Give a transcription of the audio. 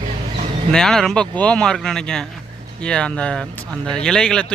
இந்த யானை ரொம்ப கோவமாக இருக்குன்னு நினைக்கிறேன். அந்த அந்த இலைகளை.